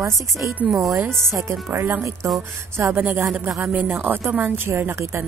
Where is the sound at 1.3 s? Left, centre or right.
Right.